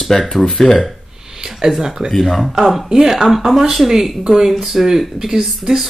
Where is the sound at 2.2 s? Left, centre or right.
Centre.